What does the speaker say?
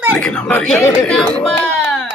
लेकिन हमारी जगह।